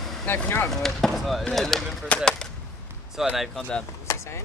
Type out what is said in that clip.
Nathan, you're right, boy. Sorry, yeah, leave him for a sec. Sorry, Nate, calm down. What's he saying?